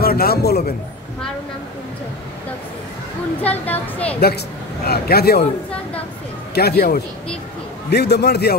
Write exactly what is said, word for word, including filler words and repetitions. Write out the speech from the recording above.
તમારું નામ બોલો બેન. મારું નામ કુંજલ દક્ષેશ. કુંજલ દક્ષેશ. દક્ષ, હા, ક્યાંથી આવો છો? કુંજલ દક્ષેશ. ક્યાંથી આવો છો? દીવથી. દીવ દમણથી આવો.